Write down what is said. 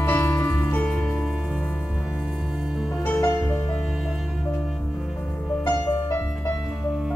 (no speech)